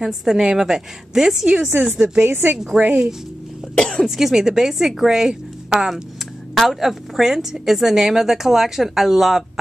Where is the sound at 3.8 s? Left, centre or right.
Centre.